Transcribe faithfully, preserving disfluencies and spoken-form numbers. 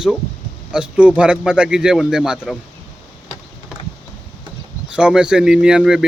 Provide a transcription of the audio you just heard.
અસ્તુ, ભારત માતા કી જય, વંદે માતરમ. सौ में से निन्यानवे.